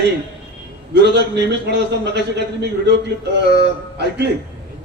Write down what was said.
नाही. विरोधक नेहमीच म्हणत असतात, मगाशी काहीतरी मी व्हिडिओ क्लिप ऐकली.